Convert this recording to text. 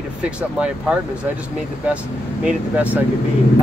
To fix up my apartments. I just made it the best I could be.